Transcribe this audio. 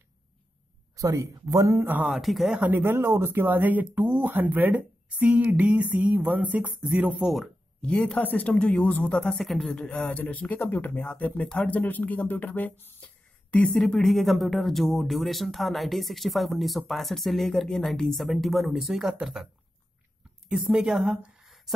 Sorry one, हाँ ठीक है, हनीवेल, और उसके बाद है ये 200 CDC 1604। ये था सिस्टम जो यूज होता था सेकंड जनरेशन के कंप्यूटर में। आते हैं अपने थर्ड जनरेशन के कंप्यूटर पे। तीसरी पीढ़ी के कंप्यूटर जो ड्यूरेशन था 1965 1965 से लेकर के 1971 1971 तक। इसमें क्या था?